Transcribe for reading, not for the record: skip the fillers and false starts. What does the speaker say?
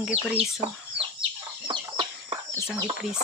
Gipriso. Tapos ang ipriso.